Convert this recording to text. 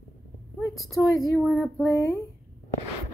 Which toy do you want to play?